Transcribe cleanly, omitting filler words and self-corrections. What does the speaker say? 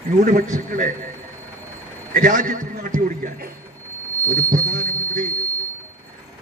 ന്യൂനപക്ഷങ്ങളെ രാജ്യത്ത് നാട്ടി ഓടിക്കാൻ ഒരു പ്രധാനമന്ത്രി.